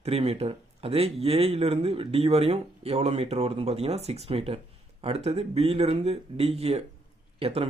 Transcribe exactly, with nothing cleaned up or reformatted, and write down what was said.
Three metre. அதே ஏயிலிருந்து D வரையும் எவ்வளோ மீட்டர் வருதுன்னு பார்த்தீங்கன்னா சிக்ஸ் மீட்டர். அடுத்தது பியிலிருந்து டிக்கு எத்தனை?